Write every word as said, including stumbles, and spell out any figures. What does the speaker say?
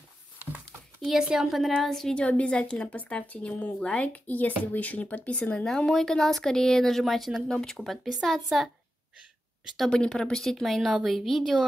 И если вам понравилось видео, обязательно поставьте ему лайк. И если вы еще не подписаны на мой канал, скорее нажимайте на кнопочку подписаться, чтобы не пропустить мои новые видео.